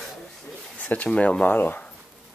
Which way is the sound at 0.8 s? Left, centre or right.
Left.